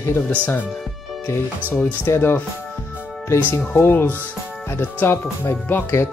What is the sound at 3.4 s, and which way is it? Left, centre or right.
Speech, left.